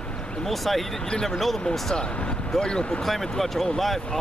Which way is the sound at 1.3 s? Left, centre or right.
Centre.